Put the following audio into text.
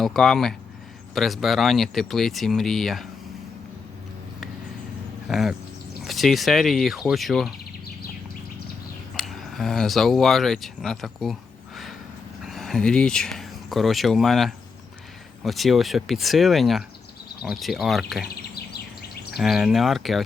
Помилками при збиранні теплиці "Мрія". В цій серії хочу зауважити на таку річ. Коротше, у мене оці ось підсилення, оці арки, не арки, а